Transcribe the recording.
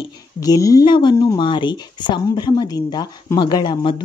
ಎಲ್ಲವನ್ನು ಮಾರಿ ಸಂಭ್ರಮದಿಂದ ಮಗಳ ಮದುವೆ.